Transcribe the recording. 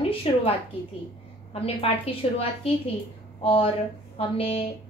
शुरुआत की थी, हमने पाठ की शुरुआत की थी और हमने।